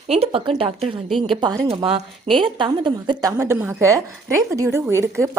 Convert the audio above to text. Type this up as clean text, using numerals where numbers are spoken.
இந்த பக்கம் டாக்டர் வந்து இங்கே பாருங்கம்மா, நேரம் தாமதமாக தாமதமாக ரேவதியோட உயிருக்கு.